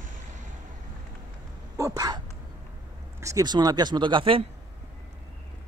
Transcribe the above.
Οπα. Σκύψουμε να πιάσουμε τον καφέ.